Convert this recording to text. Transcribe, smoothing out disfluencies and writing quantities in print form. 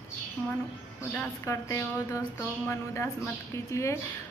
मन उदास करते हो दोस्तों, मन उदास मत कीजिए।